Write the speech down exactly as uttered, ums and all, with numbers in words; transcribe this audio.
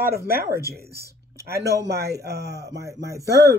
Lot of marriages. I know my uh, my my third.